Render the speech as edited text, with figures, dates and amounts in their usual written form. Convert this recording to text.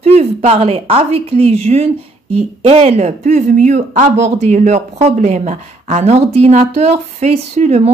Peuvent parler avec les jeunes et elles peuvent mieux aborder leurs problèmes. Un ordinateur fait seulement.